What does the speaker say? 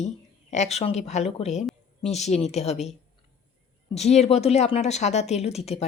একসঙ্গে ভালো করে মিশিয়ে নিতে হবে। ঘিয়ের বদলে আপনারা সাদা তেলও দিতে পারেন।